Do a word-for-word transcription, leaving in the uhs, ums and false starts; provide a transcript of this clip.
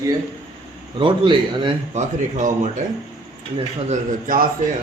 રોટલી અને ભાખરી ખાવા માટે અને સાથે સાથે ચા છે.